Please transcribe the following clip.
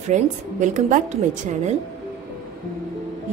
Friends, welcome back to my channel.